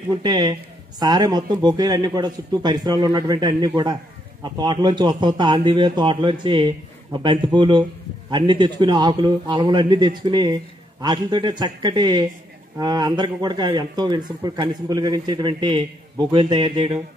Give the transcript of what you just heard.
ఉంటే సారే మొత్తం బొకేలు అన్ని కూడా చుట్టూ పరిసరాల్లో ఉన్నటువంటి అన్ని కూడా ఆ తోటలోంచి వస్తా వస్తా ఆందివే తోటలోంచి బంతిపూలు అన్ని తెచ్చుకుని ఆకులు అలములు అన్ని తెచ్చుకుని వాటితో చక్కటి అందరికీ కూడా ఎంతో కనిసింపులుగా ఇచ్చేటువంటి బొకేలు తయారు చేయడం.